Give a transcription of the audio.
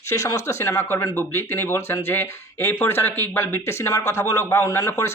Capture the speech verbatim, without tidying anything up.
সে সমস্ত সিনেমা করবেন বুবলি। তিনি বলছেন যে এই পরিচালক ইকবাল বিট্টে সিনেমার কথা বলুক বা অন্যান্য পরিচালক।